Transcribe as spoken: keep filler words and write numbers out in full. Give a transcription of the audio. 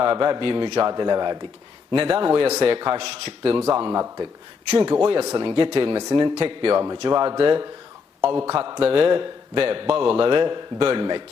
Beraber bir mücadele verdik. Neden o yasaya karşı çıktığımızı anlattık. Çünkü o yasanın getirilmesinin tek bir amacı vardı. Avukatları ve baroları bölmek.